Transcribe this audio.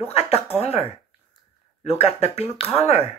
Look at the color. Look at the pink color.